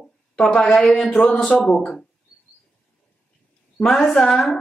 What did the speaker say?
papagaio entrou na sua boca. Mas a